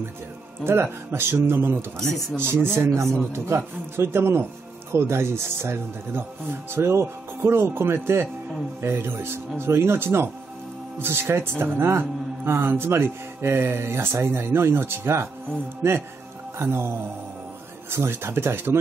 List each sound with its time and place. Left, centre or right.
0.7 s speech: right